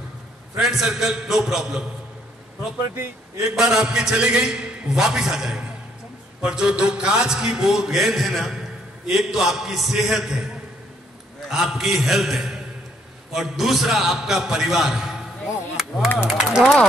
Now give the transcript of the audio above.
Friend circle no problem, property एक बार आपकी चली गई वापिस आ जाएगी, पर जो दो कांच की वो गेंद है ना, एक तो आपकी सेहत है, आपकी हेल्थ है, और दूसरा आपका परिवार है।